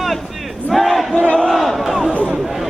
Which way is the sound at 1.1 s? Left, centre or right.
Left.